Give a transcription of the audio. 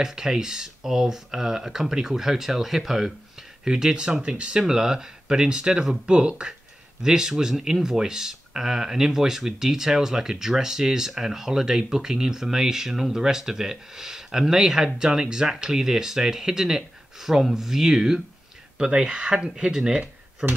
Case of a company called Hotelhippo, who did something similar, but instead of a book, this was an invoice with details like addresses and holiday booking information, all the rest of it. And they had done exactly this. They had hidden it from view, but they hadn't hidden it from